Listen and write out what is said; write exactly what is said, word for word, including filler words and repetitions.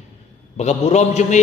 Baga burom jumi.